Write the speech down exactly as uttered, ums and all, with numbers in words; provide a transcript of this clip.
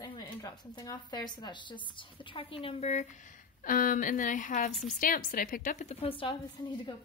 I went and dropped something off there, so that's just the tracking number. Um, and then I have some stamps that I picked up at the post office. I need to go